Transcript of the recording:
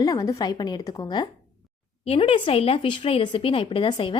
நல்லா வந்து ஃப்ரை பண்ணி எடுத்துக்கோங்க. என்னுடைய ஸ்டைலில் fish fry recipe நான் இப்படி தான் செய்வேன்.